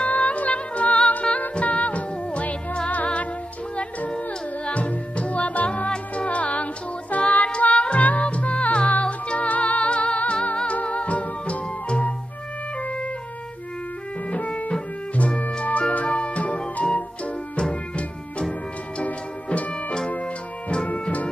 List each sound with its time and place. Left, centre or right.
0.0 s music: left
4.6 s music: left
14.3 s music: left
20.7 s music: left